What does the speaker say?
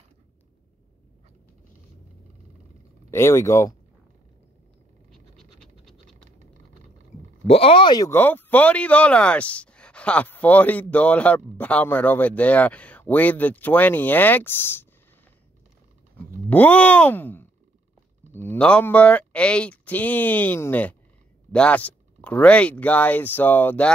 There we go. But oh, you go, $40. A $40 bomber over there with the 20X. Boom! Number 18. That's great, guys. So that.